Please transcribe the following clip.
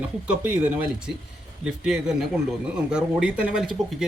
Hookup ചെയ്ത് തന്നെ വലിച്ച് ലിഫ്റ്റ് ചെയ്ത് തന്നെ കൊണ്ടുവന്ന് നമുക്ക് ആ റോഡിൽ തന്നെ വലിച്ച് പൊക്കി.